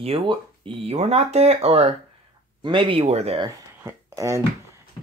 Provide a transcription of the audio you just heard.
You were not there, or maybe you were there. And.